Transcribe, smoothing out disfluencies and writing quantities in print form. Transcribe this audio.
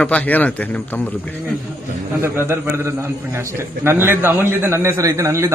ಏನಂತೆ ನಿಮ್ಮ ತಮ್ಮರಿಗೆ? ಅಂದ್ರೆ ಬ್ರದರ್ ಪಡೆದ್ರೆ ನಾನು ಪುಣ್ಯ ಅಷ್ಟೇ. ನನ್ಲಿದ್ದ ಅವನ್ಲಿದ್ದ ನನ್ನ ಹೆಸರು ಐತೆ, ನನ್ಲಿದ್ದ.